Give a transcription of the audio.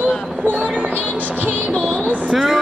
Quarter-inch cables. 2